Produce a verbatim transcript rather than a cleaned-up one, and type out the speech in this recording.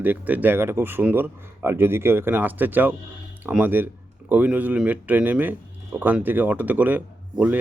দেখতে জায়গাটা খুব সুন্দর। আর যদি কেউ এখানে আসতে চাও, আমাদের কবি নজরুল মেট্রোয় নেমে ওখান থেকে অটোতে করে বললে।